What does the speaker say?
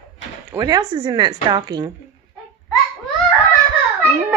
What else is in that stocking?